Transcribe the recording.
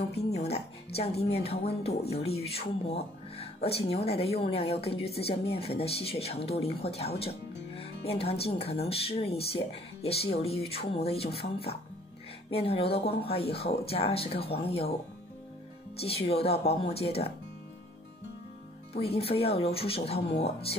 用冰牛奶，降低面团温度，有利于出模。而且牛奶的用量要根据自家面粉的吸水程度灵活调整。面团尽可能湿润一些，也是有利于出模的一种方法。面团揉到光滑以后，加20克黄油，继续揉到薄膜阶段。不一定非要揉出手套膜，只